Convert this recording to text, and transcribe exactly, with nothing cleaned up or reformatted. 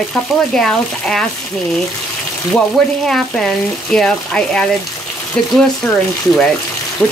A couple of gals asked me what would happen if I added the glycerin to it, which